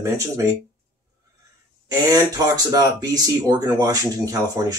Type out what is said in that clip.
Mentions me and talks about BC, Oregon, Washington, California.